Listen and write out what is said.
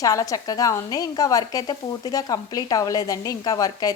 చాలా చక్కగా ఉంది. ఇంకా వర్క్ అయితే పూర్తిగా కంప్లీట్ అవ్వలేదండి. ఇంకా వర్క్ అయితే.